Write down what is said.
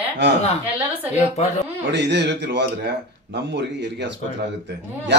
ಎಲ್ಲರೂ ಸರಿ ಹೋಗ್ತಾರೆ. ನೋಡಿ, ಇದೇ ರೀತಿಲಿ ಹೋದ್ರೆ ನಮ್ಮೂರಿಗೆ ಹೆರಿಗೆ ಆಸ್ಪತ್ರೆ ಆಗುತ್ತೆ.